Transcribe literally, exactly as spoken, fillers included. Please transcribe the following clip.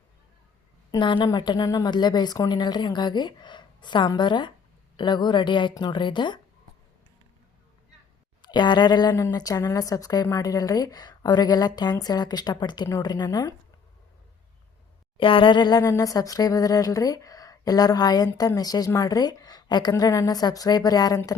ನಾನು ಮಟನನ್ನು ಮೊದಲೇ ಬೇಯಿಸ್ಕೊಂಡಿನಲ್ರಿ, ಹಾಗಾಗಿ ಸಾಂಬಾರ ಲಘು ರೆಡಿ ಆಯ್ತು ನೋಡ್ರಿ ಇದು. ಯಾರ್ಯಾರೆಲ್ಲ ನನ್ನ ಚಾನಲ್ನ ಸಬ್ಸ್ಕ್ರೈಬ್ ಮಾಡಿರಲ್ರಿ, ಅವರಿಗೆಲ್ಲ thanks ಹೇಳಕ್ಕೆ ಇಷ್ಟಪಡ್ತೀನಿ ನೋಡ್ರಿ ನಾನು. ಯಾರ್ಯಾರೆಲ್ಲ ನನ್ನ ಸಬ್ಸ್ಕ್ರೈಬ್ ಅದ್ರಲ್ರಿ, ಎಲ್ಲರೂ ಹಾಯ್ ಅಂತ ಮೆಸೇಜ್ ಮಾಡಿರಿ. ಯಾಕಂದರೆ ನನ್ನ ಸಬ್ಸ್ಕ್ರೈಬರ್ ಯಾರಂತ.